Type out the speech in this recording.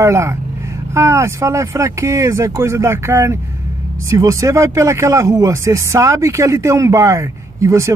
Lá. Ah, se fala é fraqueza, é coisa da carne. Se você vai pelaquela rua, você sabe que ali tem um bar e você